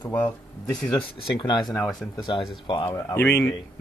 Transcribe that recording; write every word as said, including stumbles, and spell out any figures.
The world. This is us synchronizing our synthesizers for our, our You mean E P.